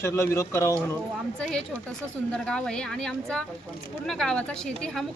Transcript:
विरोध करावा म्हणून. हो, आमचं हे छोटंसं सुंदर गाव आहे आणि आमचा पूर्ण गावाचा शेती हा.